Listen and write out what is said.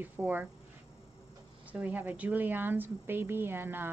Before. So we have a Julian's baby and a